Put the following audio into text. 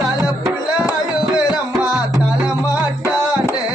தலை புள்ள அழுவுறம்மா தலை மாட்டானே.